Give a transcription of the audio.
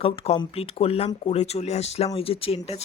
Complete করলাম, করে চলে আসলাম। ওই যে চেনটা।